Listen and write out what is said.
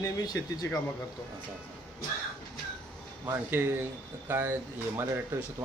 नेहमी शेतीची कामं करतो. असं असं. मग आणखी काय हिमालय ट्रॅक्टरविषयी?